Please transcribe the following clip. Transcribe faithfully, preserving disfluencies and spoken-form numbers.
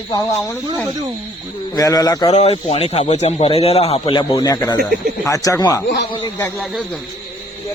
વેલ વેલા કરો, એ પાણી ખાબોચિયામાં ભરાઈ ગયેલા. હાપલ્યા બહુ ન્યા કર્યા હતા હાચકમાં. લાગ્યો.